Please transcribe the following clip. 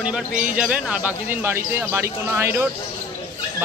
শনিবার পেয়েই যাবেন, আর বাকি দিন বাড়িতে, বাড়ি কোনা হাই রোড।